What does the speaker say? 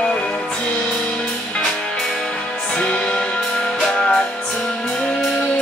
Sing it back to me.